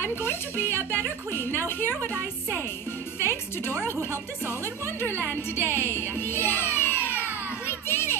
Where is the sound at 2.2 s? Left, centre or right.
Right.